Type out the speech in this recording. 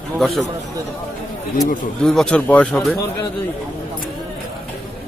দর্শক, 2 বছর বয়স হবে।